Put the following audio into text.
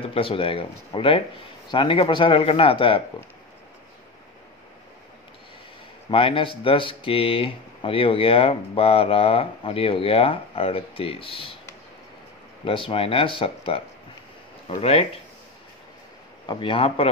तो प्लस हो जाएगा। ऑलराइट, सारणी का प्रसार हल करना आता है आपको। -10 के और ये हो गया 12 और ये हो गया 38, ±70। ऑलराइट, अब यहाँ पर।